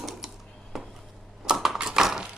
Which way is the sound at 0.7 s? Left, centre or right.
Centre.